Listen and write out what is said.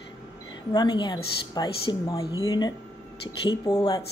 Running out of space in my unit to keep all that